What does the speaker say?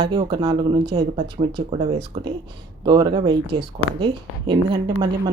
అలాగే ఒక 4 నుంచి 5 పచ్చిమిర్చి కూడా వేసుకుని దోరగా వేయించేసుకోవాలి. ఎందుకంటే మళ్ళీ మనం